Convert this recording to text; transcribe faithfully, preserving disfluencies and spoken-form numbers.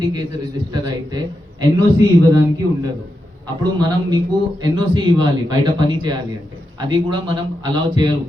Case register అయితే NOC ఇవ్వడానికి ఉండదు. అప్పుడు మనం మీకు ఎన్ఓసి ఇవ్వాలి బయట పని చేయాలి అంటే. అది కూడా మనం అలౌ చేయరు.